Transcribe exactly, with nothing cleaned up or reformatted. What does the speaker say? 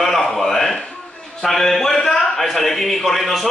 La jugada, ¿eh? Saque de puerta, ahí sale Kimmich corriendo solo.